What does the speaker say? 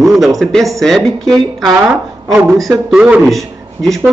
Você percebe que há alguns setores disponíveis.